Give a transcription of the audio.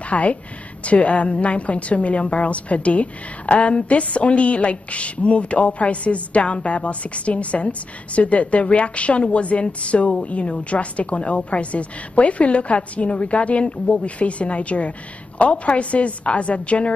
High to 9.2 million barrels per day. This only moved oil prices down by about 16 cents. So the reaction wasn't so, drastic on oil prices. But if we look at, regarding what we face in Nigeria, oil prices as a general